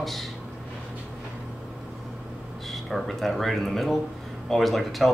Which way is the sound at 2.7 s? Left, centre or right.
Centre.